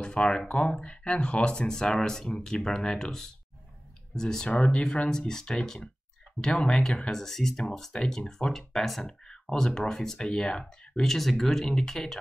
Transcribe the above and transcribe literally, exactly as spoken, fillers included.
Cloudflare dot com and hosting servers in Kubernetes. The third difference is staking. DAO Maker has a system of staking forty percent of the profits a year, which is a good indicator.